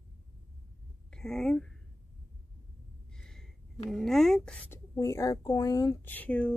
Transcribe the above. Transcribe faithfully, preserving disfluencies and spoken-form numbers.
Okay. Next, we are going to